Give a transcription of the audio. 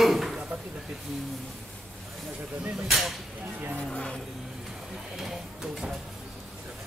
Dapat ilapit mo yung ano. Nagagano. Yan, yan. Ano mo, close up.